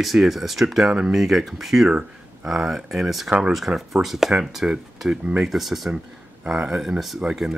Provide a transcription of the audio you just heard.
Basically, it's a stripped down Amiga computer, and it's Commodore's kind of first attempt to make the system in a